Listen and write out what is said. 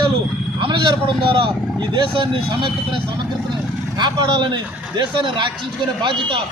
అమలు జరపడం ద్వారా ఈ దేశాన్ని సమైక్యతని, సమగ్రతని కాపాడాలని, దేశాన్ని రక్షించుకునే బాధ్యత.